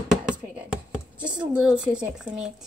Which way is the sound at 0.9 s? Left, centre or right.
Centre.